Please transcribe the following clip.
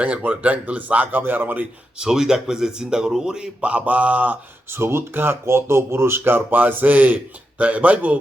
ঠ্যাঙের পরে ঠ্যাং তুলে চা খাবে আর আমার এই ছবি দেখবে যে চিন্তা করো, ওরে বাবা সবুজ খা কত পুরস্কার পাইছে। তাই ভাইবো।